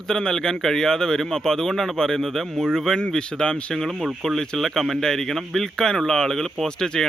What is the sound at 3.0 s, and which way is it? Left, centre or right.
Speech, left.